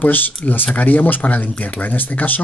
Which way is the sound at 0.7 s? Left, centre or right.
Left.